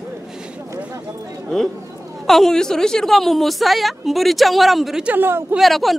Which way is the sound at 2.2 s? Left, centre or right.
Centre.